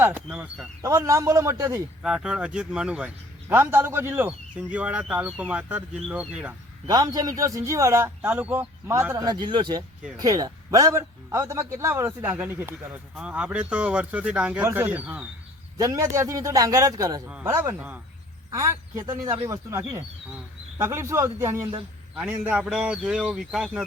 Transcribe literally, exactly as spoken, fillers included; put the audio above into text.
નમસ્કાર. તમારું નામ બોલો મોટેથી. રાઠોડ અજીત મનુભાઈ. ગામ, તાલુકો, જિલ્લો? સિંજીવાડા, તાલુકો માતર, જિલ્લો ખેડા. ગામ છે મિત્રો સિંજીવાડા, તાલુકો માતર અને જિલ્લો છે ખેડા. ખેડા, બરાબર. હવે તમે કેટલા વર્ષથી ડાંગરની ખેતી કરો છો? હા, આપણે તો વર્ષોથી ડાંગર વર્ષોથી. કરીએ. હા. જન્મ્યા ત્યારથી મિત્રો ડાંગર જ કરે છે, હા, બરાબર ને? હા. આ ખેતરની અંદર આપણી વસ્તુ નાખીને હા. તકલીફ શું આવતી હતી આની અંદર? આની અંદર આપણે જોઈએ એવો વિકાસ.